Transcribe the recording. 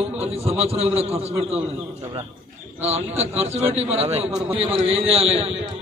ప్రతి సంవత్సరం కూడా ఖర్చు పెడతా ఉన్నాం. అంత ఖర్చు పెట్టి మనం ఏం చేయాలి?